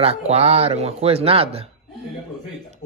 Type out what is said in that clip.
Araraquara, alguma coisa? Nada?